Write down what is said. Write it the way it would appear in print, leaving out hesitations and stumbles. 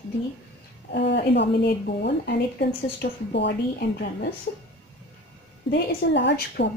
The innominate bone, and it consists of body and ramus. There is a large problem.